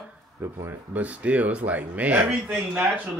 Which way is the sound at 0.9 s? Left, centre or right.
Right.